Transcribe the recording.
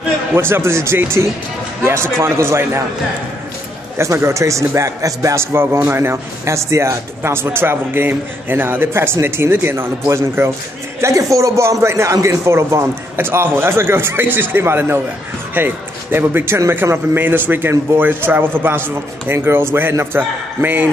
What's up? This is JT. Yeah, it's the Chronicles right now. That's my girl Tracy in the back. That's basketball going on right now. That's the Barnstable travel game. And they're practicing their team. They're getting on, the boys and girls. Did I get photo bombed right now? I'm getting photo bombed. That's awful. That's my girl Tracy just came out of nowhere. Hey, they have a big tournament coming up in Maine this weekend. Boys travel for basketball and girls. We're heading up to Maine.